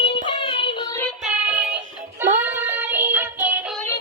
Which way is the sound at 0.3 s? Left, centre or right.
Centre.